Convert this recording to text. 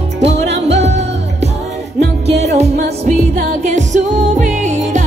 Por amor, no quiero más vida que su vida.